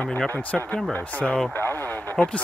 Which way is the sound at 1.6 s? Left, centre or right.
Left.